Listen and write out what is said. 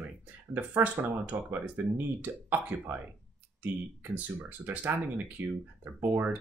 And the first one I want to talk about is the need to occupy the consumer. So they're standing in a queue, they're bored.